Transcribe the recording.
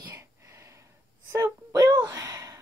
So, well,